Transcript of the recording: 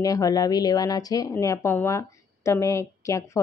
હલાવી લેવાના છે અને આ પૌવા તમે ક્યાંક.